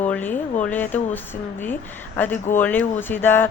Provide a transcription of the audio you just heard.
గోళీ అయితే ఊస్తుంది. అది గోళీ ఊసిదా.